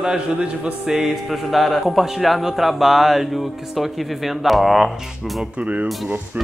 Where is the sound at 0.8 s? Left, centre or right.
Centre.